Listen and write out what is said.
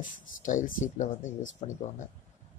Style ஷீட்டில் வந்து use பண்ணிக்கோங்க.